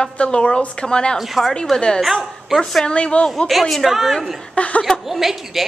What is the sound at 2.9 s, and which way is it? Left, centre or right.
Speech, left.